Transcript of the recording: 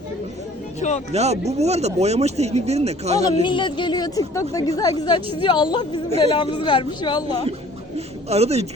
Çok. Ya bu arada boyama tekniklerini de Oğlum millet geliyor TikTok'ta güzel güzel çiziyor. Allah bizim belamızı vermiş valla. Arada.